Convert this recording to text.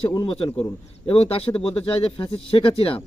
উন্মোচন করুন। এবং তার সাথে বলতে চাই যে ফ্যাসিস্ট শেখ হাসিনা।